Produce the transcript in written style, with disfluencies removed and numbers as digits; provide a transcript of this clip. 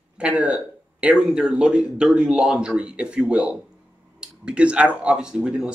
Kind of airing their dirty laundry, if you will. Because obviously we didn't listen.